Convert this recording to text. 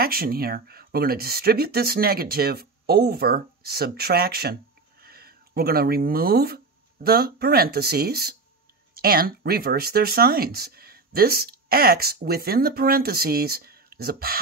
Action here, we're going to distribute this negative over subtraction. We're going to remove the parentheses and reverse their signs. This x within the parentheses is a